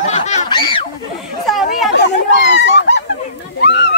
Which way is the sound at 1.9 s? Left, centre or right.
Left.